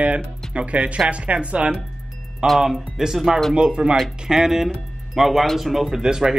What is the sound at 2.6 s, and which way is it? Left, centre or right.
Speech, centre.